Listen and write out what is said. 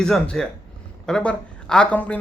Reason છે, બરાબર? આ કંપનીનો.